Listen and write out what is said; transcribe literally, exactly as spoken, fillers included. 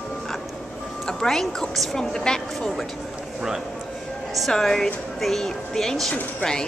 A, a brain cooks from the back forward. Right. So the, the ancient brain.